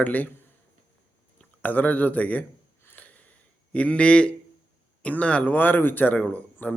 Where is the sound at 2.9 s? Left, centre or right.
Left.